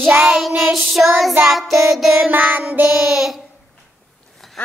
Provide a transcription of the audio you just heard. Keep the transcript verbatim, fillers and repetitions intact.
J'ai une chose à te demander.